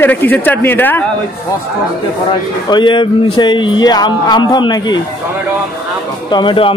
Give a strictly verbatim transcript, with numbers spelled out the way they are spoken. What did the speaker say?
এটা কিসের চাটনি? এটা ওই যে সেই ইয়ে আম আম ফাম নাকি? টমেটো আম।